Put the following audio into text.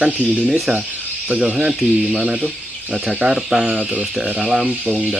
Di Indonesia, contohnya di mana tuh Jakarta, terus daerah Lampung,